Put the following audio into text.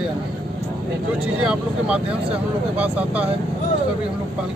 जो चीज़ें आप लोग के माध्यम से हम लोग के पास आता है उस पर भी हम लोग पहल।